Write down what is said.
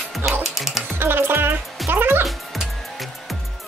Alrighty. And then I'm just gonna throw this on my hair.